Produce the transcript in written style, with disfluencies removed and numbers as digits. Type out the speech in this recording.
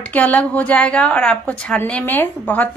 के अलग हो जाएगा और आपको छानने में बहुत।